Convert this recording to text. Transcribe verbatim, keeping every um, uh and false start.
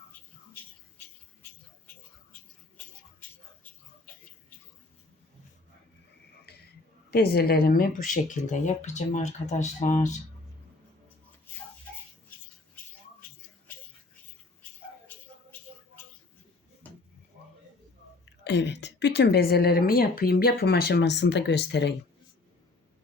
Bezelerimi bu şekilde yapacağım arkadaşlar. Evet, bütün bezelerimi yapayım. Yapım aşamasında göstereyim.